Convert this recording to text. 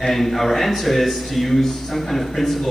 And our answer is to use some kind of principle.